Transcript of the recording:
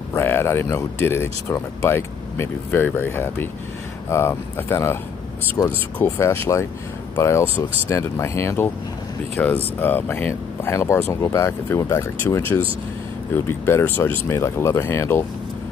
Rad. I didn't even know who did it. They just put it on my bike. Made me very, very happy. I found scored this cool flashlight, but I also extended my handle because my handlebars don't go back. If it went back like 2 inches, it would be better. So I just made like a leather handle.